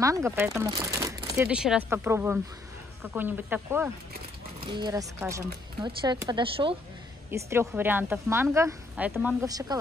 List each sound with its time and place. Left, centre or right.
0.0 s speech: centre